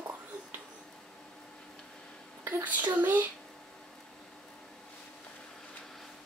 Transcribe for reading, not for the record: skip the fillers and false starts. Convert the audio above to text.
Klickst du mich?